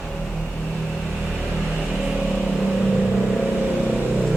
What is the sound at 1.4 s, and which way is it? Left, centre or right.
Vehicle, centre.